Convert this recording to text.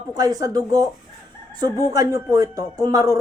Po kayo sa dugo, subukan nyo po ito kung marurunong.